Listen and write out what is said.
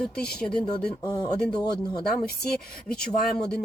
Дотичні один до одного. Да? Ми всі відчуваємо один.